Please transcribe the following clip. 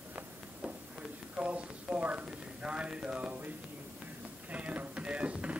Which caused the spark, which ignited a leaking can of gas.